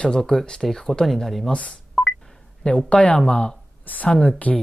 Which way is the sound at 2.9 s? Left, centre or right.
Left.